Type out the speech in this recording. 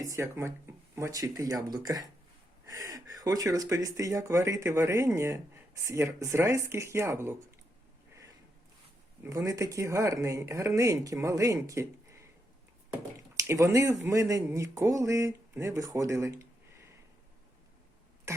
Як мочити яблука. Хочу розповісти, як варити варення з райських яблук. Вони такі гарненькі, маленькі. І вони в мене ніколи не виходили.